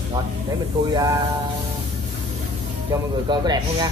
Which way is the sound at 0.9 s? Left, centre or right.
Centre.